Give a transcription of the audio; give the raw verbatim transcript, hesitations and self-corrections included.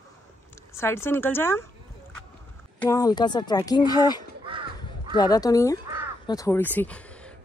Side से निकल जाए हम। यहाँ हल्का सा ट्रैकिंग है, ज़्यादा तो नहीं है पर थोड़ी सी।